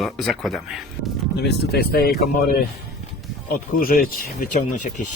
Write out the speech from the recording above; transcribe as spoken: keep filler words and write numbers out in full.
Zakładamy. No więc tutaj z tej komory odkurzyć, wyciągnąć jakieś